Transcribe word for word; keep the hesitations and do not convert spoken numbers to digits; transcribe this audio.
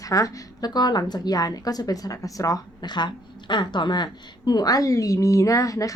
ฮะแล้วก็หลังจากยาเนี่ยก็จะเป็นสระกัสรอนะคะอ่ะต่อมามุอัลลิมีนะนะคะ